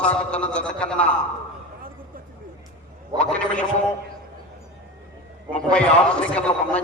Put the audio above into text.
సాగుతున్న జత కన్నా 1 నిమిషము 36 సెకండ్ల.